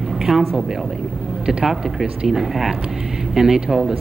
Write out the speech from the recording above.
Council building to talk to Christine and Pat, and they told us.